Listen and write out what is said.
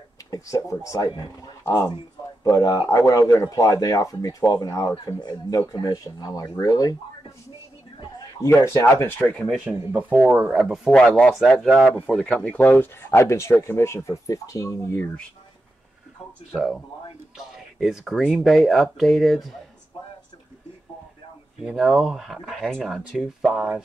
Except for excitement. But I went over there and applied. They offered me 12 an hour, no commission. I'm like, really? You gotta understand, I've been straight commission before I lost that job, before the company closed. I've been straight commission for 15 years. So, is Green Bay updated? You know, hang on, 2 5.